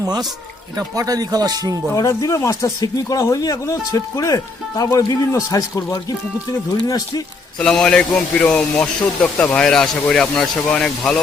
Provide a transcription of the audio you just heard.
মাছ, এটা পাটালি কালার শিং বলে। অর্ডার দিবে, মাছটা সেকনি করা হয়নি এখনো, সেট করে তারপরে বিভিন্ন সাইজ করবো আর কি। পুকুর থেকে ধরে নিয়ে আসছি। আসসালামু আলাইকুম প্রিয় মৎস্য উদ্যোক্তা ভাইরা, আশা করি আপনারা সবাই অনেক ভালো।